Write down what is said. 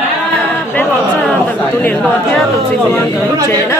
Peb los txog ntawm kuv tus niam hluas thiab tus txiv hluas nkawd lub tsev na.